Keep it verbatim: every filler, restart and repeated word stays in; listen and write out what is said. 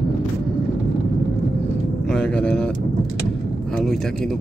Olha, galera, a luz tá aqui do